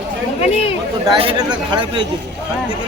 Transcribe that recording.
তো ডাইরেক্ট ঘাড়ে পেয়ে যাবে। ঘাড় থেকে।